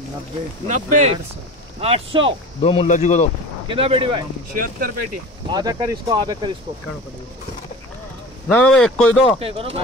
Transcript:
90, 800। दो मुल्ला जी को दो। कितना पेटी भाई? 76 पेटी। आधा कर इसको, आधा कर इसको। ना ना भाई, एक को ही दो।